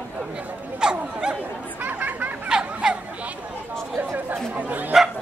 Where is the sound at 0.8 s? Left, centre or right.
Centre.